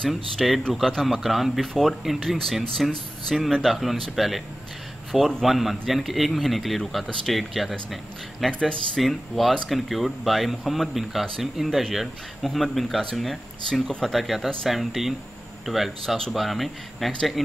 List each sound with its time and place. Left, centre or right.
0.1 s speech: centre
5.4 s speech: centre
8.5 s speech: centre
9.0 s speech: centre
13.7 s speech: centre
14.0 s speech: centre